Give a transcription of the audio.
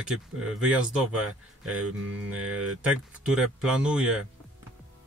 Takie wyjazdowe, te, które planuję.